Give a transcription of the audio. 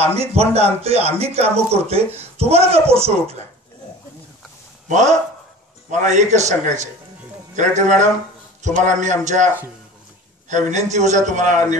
आम्ही फंड आणतोय, आम्ही कामं करतोय, तुम्हाला का पोटसोळ उठलाय? मग मला एकच सांगायचंय, कलेक्टर मॅडम, तुम्हाला मी आमच्या ह्या विनंती वजा तुम्हाला.